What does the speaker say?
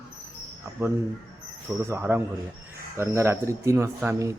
आपण थोडंसं आराम करूया, कारण का रात्री 3 वाजता आम्ही.